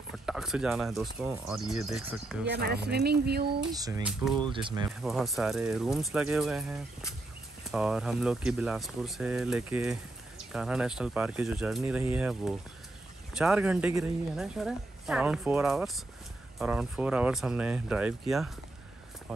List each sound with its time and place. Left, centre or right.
0.1 s speech: centre
2.4 s speech: right
3.7 s speech: centre
4.5 s speech: centre
5.0 s speech: centre